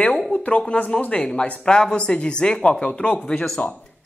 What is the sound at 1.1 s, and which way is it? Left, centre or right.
A man's voice, centre.